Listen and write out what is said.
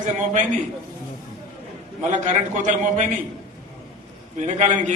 మోపైంది, మళ్ళా కరెంట్ కోతలు మోపైనాయి. వెనకాల.